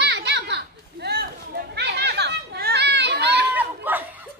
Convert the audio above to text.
Hai, ba.